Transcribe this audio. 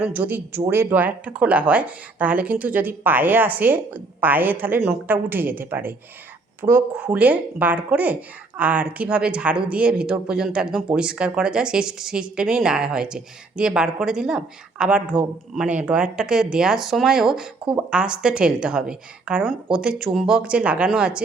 যদি জোরে ড্রয়ারটা খোলা হয় তাহলে কিন্তু যদি পায়ে আসে, পায়ে তাহলে নখটা উঠে যেতে পারে। পুরো খুলে বার করে আর কীভাবে ঝাড়ু দিয়ে ভিতর পর্যন্ত একদম পরিষ্কার করা যায় সেই সিস্টেমেই নেওয়া হয়েছে। দিয়ে বার করে দিলাম। আবার মানে ড্রয়ারটাকে দেওয়ার সময়ও খুব আস্তে ঠেলতে হবে, কারণ ওতে চুম্বক যে লাগানো আছে।